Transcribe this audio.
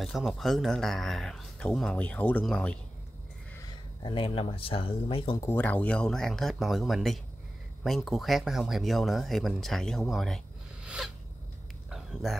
Rồi có một thứ nữa là hũ mồi, hũ đựng mồi. Anh em nào mà sợ mấy con cua đầu vô nó ăn hết mồi của mình đi, mấy con cua khác nó không thèm vô nữa thì mình xài cái hũ mồi này. Là.